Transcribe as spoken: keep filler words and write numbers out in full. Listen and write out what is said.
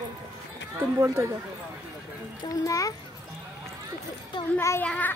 तुम बोलते जाओ। तो मैं तो मैं यहाँ।